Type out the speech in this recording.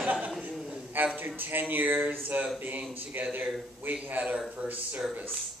After 10 years of being together, we had our first service.